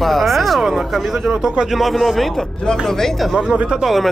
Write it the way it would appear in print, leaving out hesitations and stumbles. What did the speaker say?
É, não, na camisa de... Eu tô com a de 9,90. De 9,90? 9,90 dólares, mas